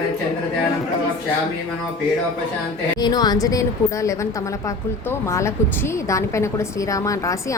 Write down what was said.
చంద్రధ్యానం ప్రవక్ష్యామి మనోపీడోపశాంతి. నేను ఆంజనేయుని కూడా 11 తమలపాకులతో మాల కుచ్చి దానిపైన కూడా శ్రీరామ అని రాసి.